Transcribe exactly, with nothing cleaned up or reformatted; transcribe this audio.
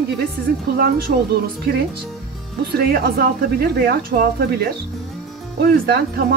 Gibi sizin kullanmış olduğunuz pirinç bu süreyi azaltabilir veya çoğaltabilir. O yüzden tamam.